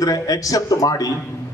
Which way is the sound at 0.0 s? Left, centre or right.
Left.